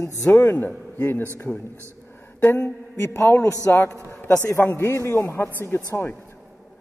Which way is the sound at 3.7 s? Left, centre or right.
Left.